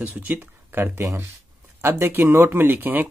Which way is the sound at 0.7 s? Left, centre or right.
Right.